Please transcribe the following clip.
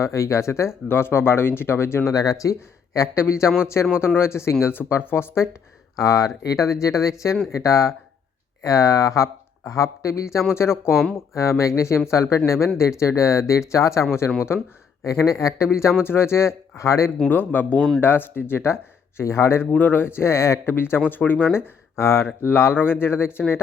এই গাছেতে 10 বা 12 ইঞ্চি টবের জন্য দেখাচ্ছি। 1 টেবিল চামচের মতন রয়েছে single super phosphate. আর এটা যেটা দেখছেন এটা হাফ টেবিল চামচেরও কম ম্যাগনেসিয়াম সালফেট নেবেন, দেড় চা চামচের মতন। এখানে 1 টেবিল চামচ রয়েছে হাড়ের গুঁড়ো বা বোন ডাস্ট যেটা, সেই হাড়ের গুঁড়ো রয়েছে 1 টেবিল চামচ পরিমাণে। আর লাল রঙের যেটা দেখছেন এটা।